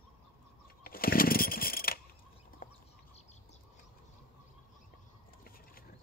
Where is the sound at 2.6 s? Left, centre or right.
Left.